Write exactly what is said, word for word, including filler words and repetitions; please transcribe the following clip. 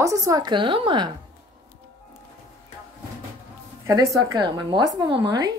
Mostra sua cama. Cadê sua cama? Mostra pra mamãe.